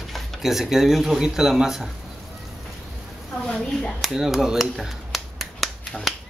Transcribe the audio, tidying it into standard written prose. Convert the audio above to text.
Que se quede bien flojita la masa. Aguadita. Bien aguadita.